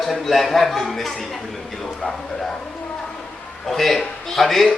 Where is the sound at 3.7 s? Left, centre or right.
Centre.